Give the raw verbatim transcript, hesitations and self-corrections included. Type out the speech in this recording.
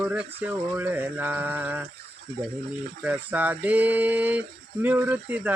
Goraksh ओळला. गहिनी प्रसादे निवृत्ती.